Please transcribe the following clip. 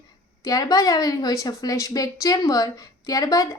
ત્યારબાદ આવેલી હોય છે ફ્લેશબેક ચેમ્બર. ત્યારબાદ.